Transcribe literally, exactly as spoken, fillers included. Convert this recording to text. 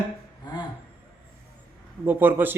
હા. બપોર પછી.